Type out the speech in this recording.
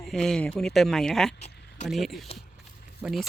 เฮ้พรุ่งนี้เติมใหม่นะคะ วันนี้